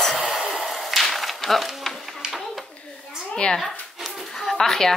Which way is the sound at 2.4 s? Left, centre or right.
Centre.